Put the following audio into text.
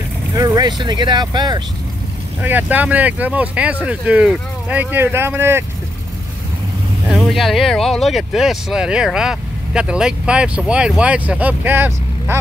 They're racing to get out first. We got Dominic, the most handsomest dude. Thank you, Dominic. And what we got here? Oh, look at this sled here, huh? Got the lake pipes, the wide whites, the hubcaps. How